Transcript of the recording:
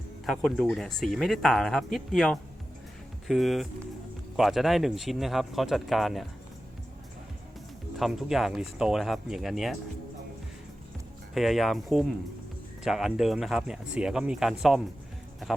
ถ้าคนดูเนี่ยสีไม่ได้ต่างนะครับ นิดเดียว คือกว่าจะได้ 1 ชิ้นนะครับเขาจัดการเนี่ย ทำทุกอย่าง restore นะครับ อย่างอันเนี้ย พยายามหุ้ม จากอันเดิมนะครับเนี่ยเสียก็มีการซ่อมนะครับ